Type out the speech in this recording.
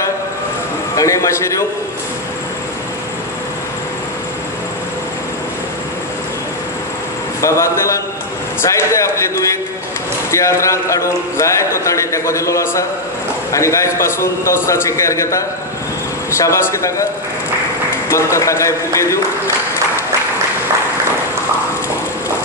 ताणें मातशें येवंक. बाबा आग्नेलान जायते आपले धुवेक तियात्रांत हाडून जायतो ताणें तेंको दिल्लो आसा आनी गायज पासून तोच ताचे कॅर घेता. शाबासकी ताका, म्हाका ताकाय फुगे दिवं.